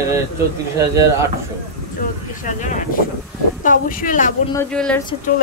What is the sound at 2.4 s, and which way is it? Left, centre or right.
Speech, left.